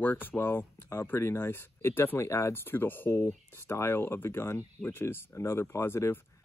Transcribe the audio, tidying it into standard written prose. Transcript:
Works well, pretty nice. It definitely adds to the whole style of the gun, which is another positive.